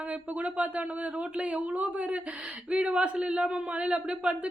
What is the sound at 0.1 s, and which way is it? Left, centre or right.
Speech, right.